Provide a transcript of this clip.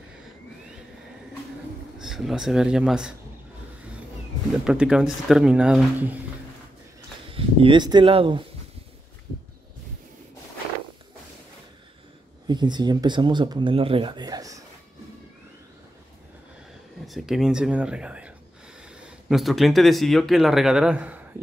Se lo hace ver ya más. Ya prácticamente está terminado aquí. Y de este lado, fíjense, ya empezamos a poner las regaderas. Fíjense qué bien se ven las regaderas. Nuestro cliente decidió que la regadera